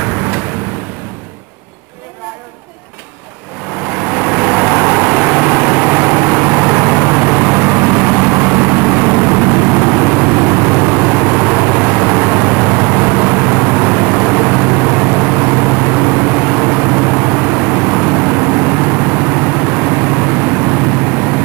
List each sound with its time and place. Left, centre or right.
4.0 s vehicle: right